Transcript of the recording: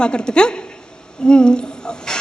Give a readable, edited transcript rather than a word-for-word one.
பார்க்கறதுக்கு.